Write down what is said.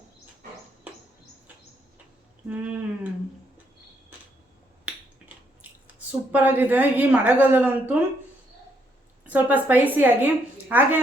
ಸೂಪರಾಗಿದೆ. ಈ ಮಳೆಗಾಲದಲ್ಲಂತೂ ಸ್ವಲ್ಪ ಸ್ಪೈಸಿಯಾಗಿ ಹಾಗೆ.